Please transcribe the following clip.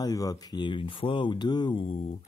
Il va appuyer une fois ou deux ou.